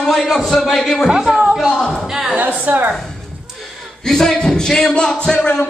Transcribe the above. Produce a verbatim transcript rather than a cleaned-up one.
Waiting on somebody to get where he's at with God? No. No, sir. You think Shan Block sat around